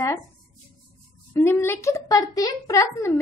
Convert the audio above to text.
निम्नलिखित प्रत्येक प्रश्न।